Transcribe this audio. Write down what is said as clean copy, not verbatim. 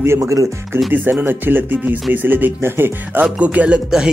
है, मगर कृति सैनन अच्छी लगती थी इसमें, इसलिए देखना है। आपको क्या लगता है?